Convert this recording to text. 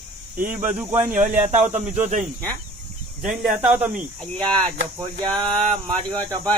એ બધું કોઈ નહીં, હવે લેતા આવો તમે જો જઈને. હે? જઈને લેતા આવો તમે. અલ્યા જફોજા, મારી વાત.